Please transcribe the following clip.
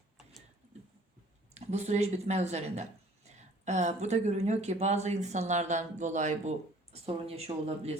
Bu süreç bitme üzerinde. Burada görünüyor ki bazı insanlardan dolayı bu sorun yaşıyor olabilir.